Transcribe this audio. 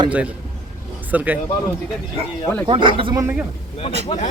जाईल सर काय? कॉन्ट्रॅक्टरचं म्हणणं घ्या ना.